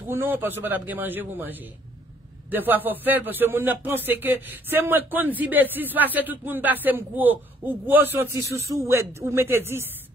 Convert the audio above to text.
Twou non, paske w pa t ap gen manje pou manje. Defwa fò fè l, paske moun nan panse ke se mwen k konn di betiz pase tout moun pase m gwo. Ou gwo son ti sousou ou mete 10.